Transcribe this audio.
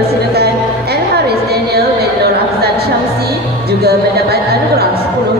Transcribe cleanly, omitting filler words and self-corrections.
Silakan L. Haris Daniel bin Nur Afzan Syamsi juga mendapat anugerah 10.